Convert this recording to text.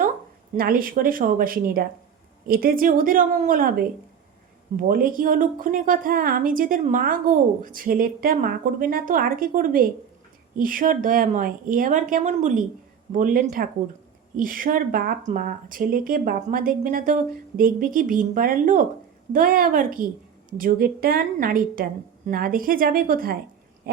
নালিশ করে সহবাসিনীরা, এতে যে ওদের অমঙ্গল হবে। বলে কি অলক্ষণে কথা, আমি যেদের মা গো, ছেলেরটা মা করবে না তো আর কে করবে? ঈশ্বর দয়াময়, এ আবার কেমন বলি? বললেন ঠাকুর। ঈশ্বর বাপ মা, ছেলেকে বাপ মা দেখবে না তো দেখবে কি ভিন পাড়ার লোক? দয়া আবার কি? যোগের টান নারীর টান, না দেখে যাবে কোথায়?